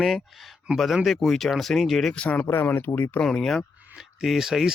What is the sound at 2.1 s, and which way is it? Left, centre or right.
Speech, left.